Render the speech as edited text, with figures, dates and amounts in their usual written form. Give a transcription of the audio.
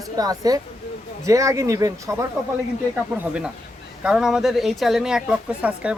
আছে, যে আগে নেবেন সবার কপালে কিন্তু এই কাপড় হবে না, কারণ আমাদের এই চ্যানেলে 1 লক্ষ সাবস্ক্রাইবার।